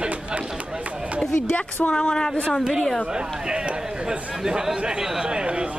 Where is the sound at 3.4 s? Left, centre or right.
Right.